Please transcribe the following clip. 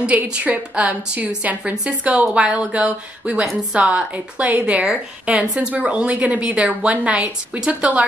Day trip to San Francisco a while ago. We went and saw a play there, and since we were only going to be there one night, we took the